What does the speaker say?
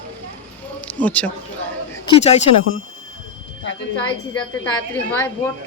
আচ্ছা, কি চাইছেন এখন? এখন চাইছি যাতে তাড়াতাড়ি হয় ভোট।